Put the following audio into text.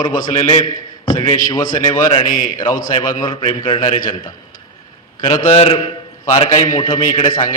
बसलेले सगळे शिवसेनेवर आणि राऊत साहेबांवर प्रेम करणारे जनता, खरं तर फार काही मोठं मी इकडे सांगायचं.